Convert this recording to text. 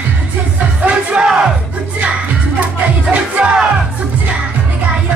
재수 없어. 웃지마, 좀 가까이 좀 웃지마. 속지마, 내가.